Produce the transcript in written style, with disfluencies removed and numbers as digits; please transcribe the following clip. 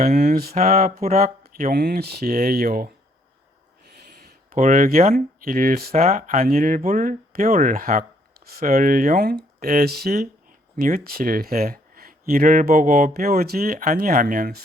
연사불학 용시에요. 볼견 일사 안일불 배울학 썰용 때시 류칠해. 이를 보고 배우지 아니하면.